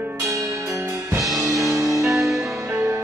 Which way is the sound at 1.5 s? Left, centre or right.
Right.